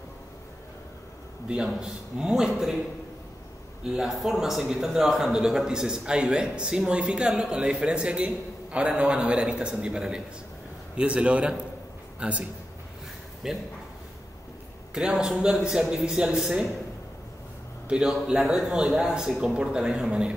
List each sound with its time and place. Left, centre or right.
1.8 s a man's voice: centre
3.8 s a man's voice: centre
15.0 s a man's voice: centre
17.8 s a man's voice: centre